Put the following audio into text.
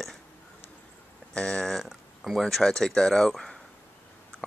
And I'm going to try to take that out.